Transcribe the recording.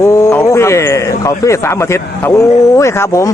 เขาฟรี เขาฟรี 3 อาทิตย์ครับผม โอ้ย ครับผม